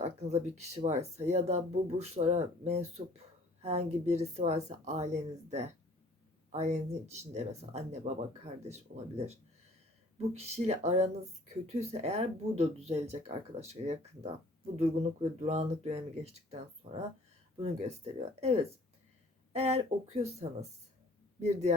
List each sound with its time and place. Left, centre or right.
0.0 s speech: right